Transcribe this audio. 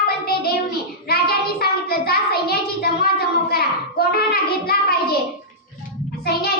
पण ते देऊ नये. राजांनी सांगितलं, जा, सैन्याची जमवाजमव करा, कोंढाणा घेतला पाहिजे. सैन्याची.